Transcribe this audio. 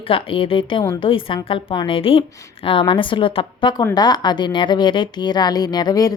ఏదైతే ఉందో ఈ సంకల్పం అనేది మనసులో తప్పకుండా అది నెరవేరే తీరాలి.